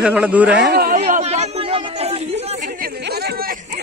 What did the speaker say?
थोड़ा दूर है।